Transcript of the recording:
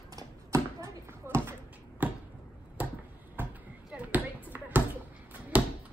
Gotta get closer. Gotta get right to the basket.